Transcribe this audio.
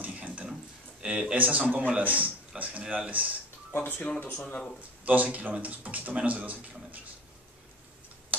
Contingente, ¿no? Esas son como las generales. ¿Cuántos kilómetros son la ruta? 12 kilómetros, un poquito menos de 12 kilómetros.